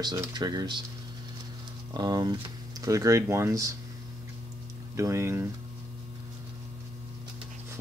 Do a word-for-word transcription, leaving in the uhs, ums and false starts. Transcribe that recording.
Triggers. Um, for the grade ones, doing